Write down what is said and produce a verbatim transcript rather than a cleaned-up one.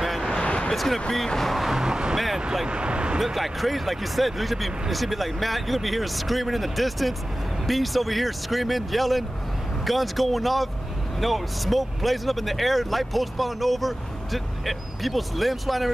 Man. It's gonna be, man, like, look like crazy. Like you said, it's gonna be, it's gonna be like, man, you're gonna be hearing screaming in the distance, beasts over here screaming, yelling, guns going off, you know, smoke blazing up in the air, light posts falling over, just, eh, people's limbs flying everywhere.